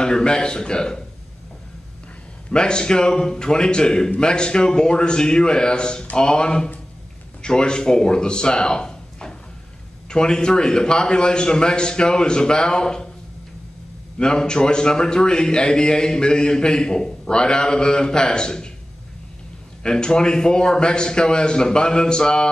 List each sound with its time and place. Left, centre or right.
0.0 s a man's voice: centre
2.5 s a man's voice: centre
14.1 s a man's voice: centre
19.8 s a man's voice: centre